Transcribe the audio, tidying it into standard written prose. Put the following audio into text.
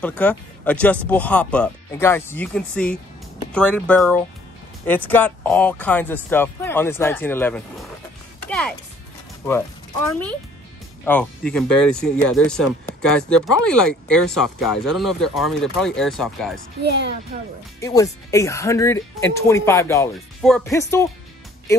Replica adjustable hop up. And guys, you can see threaded barrel. It's got all kinds of stuff on this 1911. Guys. What? Army? Oh, you can barely see it. Yeah, there's some guys. They're probably like airsoft guys. I don't know if they're army. They're probably airsoft guys. Yeah, probably. It was $125 for a pistol. It